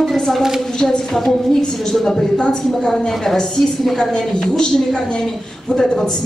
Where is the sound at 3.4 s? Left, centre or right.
Centre.